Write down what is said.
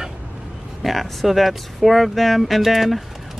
Yeah, so that's 4 of them. And then